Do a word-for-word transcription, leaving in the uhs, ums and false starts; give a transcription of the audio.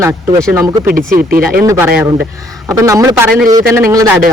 നട്ടു, പക്ഷെ നമുക്ക് പിടിച്ചു കിട്ടിയില്ല എന്ന് പറയാറുണ്ട്. അപ്പം നമ്മൾ പറയുന്ന രീതിയിൽ തന്നെ നിങ്ങൾ നടുക.